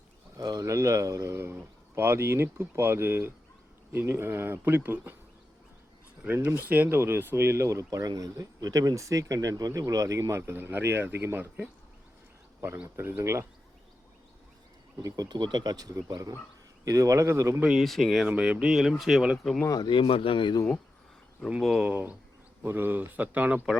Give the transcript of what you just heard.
நல்ல ஒரு பாதி இனிப்பு பாதி புளிப்பு ரெண்டும் சேர்ந்த ஒரு சுவையில் ஒரு பழங்க இது. Vitamin C content வந்து இவ்வளோ அதிகமாக இருக்குது, நிறைய அதிகமாக இருக்குது. பாருங்கள், தெரியுதுங்களா? இப்படி கொத்து கொத்தாக காய்ச்சிருக்கு பாருங்கள். இது வளர்க்குறது ரொம்ப ஈஸிங்க. நம்ம எப்படி எலுமிச்சையை வளர்க்குறோமோ அதே மாதிரி தாங்க இதுவும். ரொம்ப ஒரு சத்தான பழம்.